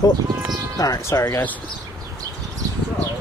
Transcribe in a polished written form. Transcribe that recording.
Oh, all right, sorry guys.